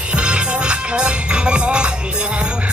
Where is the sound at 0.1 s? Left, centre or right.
Right.